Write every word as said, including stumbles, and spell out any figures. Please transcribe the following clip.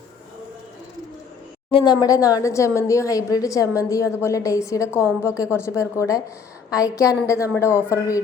ഇനി നമ്മുടെ നാടൻ ചമ്മന്തിയും ഹൈബ്രിഡ് ചമ്മന്തിയും അതുപോലെ ഡെയ്സിയുടെ കോംബോ ഒക്കെ കുറച്ച് പേർക്കൂടെ അയക്കാനുണ്ട് നമ്മുടെ ഓഫർ വീഡിയോ.